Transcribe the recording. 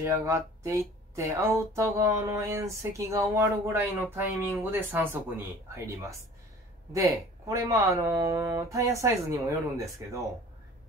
上がっていって、アウト側の縁石が終わるぐらいのタイミングで3速に入ります。で、これまあタイヤサイズにもよるんですけど、